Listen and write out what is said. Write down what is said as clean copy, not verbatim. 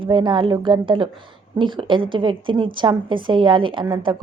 24 గంటలు నీకు ఎదుటి వ్యక్తిని చంపేసేయాలి అన్నంత.